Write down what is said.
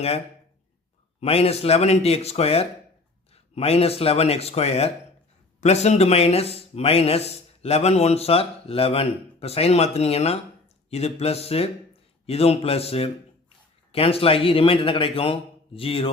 Minus 11 into x square, minus 11 x square, plus into minus minus, 11 ones are 11. இப்போ sign மாற்றினீங்கன்னா இது plus, இதுவும் plus, cancel ஆகி reminder என்ன கிடைக்கும்? Zero.